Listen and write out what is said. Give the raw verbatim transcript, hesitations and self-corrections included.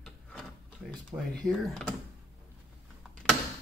Base plate here.